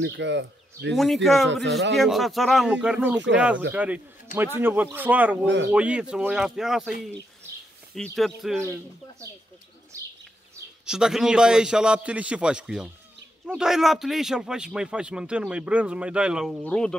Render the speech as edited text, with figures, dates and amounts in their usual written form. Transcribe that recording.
Unica rezistența țăranului care nu lucrează, da. Care mai ține o văcușoară, o oiță, o asta e tot. Și dacă nu dai aici laptele, ce faci cu el? Nu dai laptele aici, îl faci, mai faci smântână, mai brânză, mai dai la o rudă.